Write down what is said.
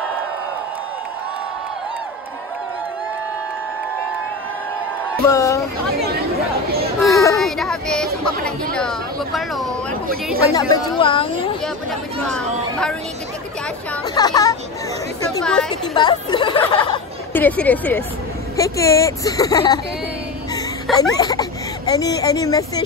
Hai, dah habis. Sumpah penat gila. Berpeluh walaupun berdiri Penat saja. Berjuang. Ya, penat berjuang. Baru ni ketiak-ketiak asyam. Ketibas, ketibas. Serious, serious, serious. Hey kids. Any message?